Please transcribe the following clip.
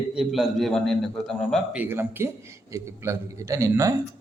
এ plus B এর মান নির্ণয় করতে আমরা পেয়ে গেলাম কি? এ cube plus B, এটা নির্ণয়।